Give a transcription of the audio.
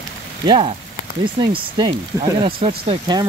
Yeah, these things sting. I'm gonna switch the camera.